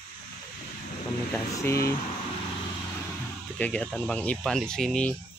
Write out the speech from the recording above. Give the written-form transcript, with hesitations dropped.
Komunikasi kegiatan Bang Ipan di sini.